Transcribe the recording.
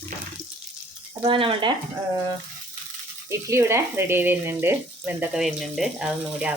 അപ്പോൾ നമ്മളുടെ ഇഡ്ഡലി ഇവിടെ റെഡി ആയി വരുന്നുണ്ട്, വെന്തൊക്കെ വരുന്നുണ്ട്. അതൊന്നും കൂടി.